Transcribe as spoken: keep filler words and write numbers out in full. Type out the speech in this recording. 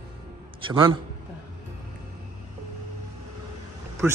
Chamando? Tá. Por